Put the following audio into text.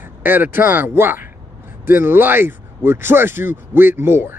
at a time. Why? Then life will trust you with more.